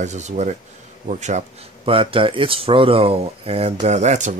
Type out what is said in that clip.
Is what it workshop. But it's Frodo, and that's a